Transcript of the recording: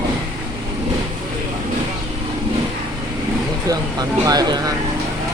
นี่เครื่องปั่นไฟนะฮะ